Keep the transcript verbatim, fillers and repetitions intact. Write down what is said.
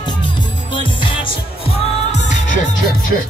Check, check, check.